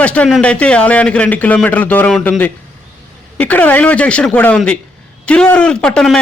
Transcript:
Bus stand నుండి అయితే ఆలయానికి 2 కిలోమీటర్ల దూరం ఉంటుంది. ఇక్కడ రైల్వే జంక్షన్ కూడా ఉంది. తిరువారూరు పట్టణమే.